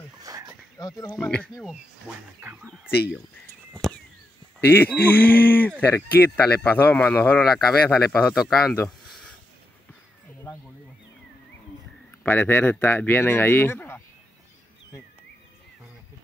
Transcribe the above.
Esos tiros son más efectivos. Buena cámara. Sí, yo. Sí. Cerquita le pasó, mano, solo la cabeza le pasó tocando. Parecer vienen ahí.